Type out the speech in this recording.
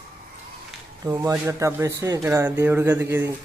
Two modular tub వేసి ఇక్కడ దేవుడి గదికి.